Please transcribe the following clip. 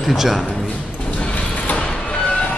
Partigiani.